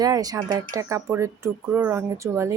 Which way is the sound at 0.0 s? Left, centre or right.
Centre.